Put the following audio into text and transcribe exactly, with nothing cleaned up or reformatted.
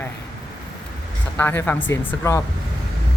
สตาร์ทให้ฟังเสียงสักรอบ